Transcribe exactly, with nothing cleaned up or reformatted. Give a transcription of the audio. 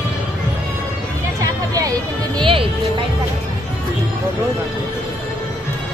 यहाँ चाहिँ आथा बिहा এখান নিয়ে লাইন।